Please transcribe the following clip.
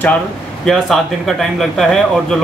4 या 7 दिन का टाइम लगता है और जो।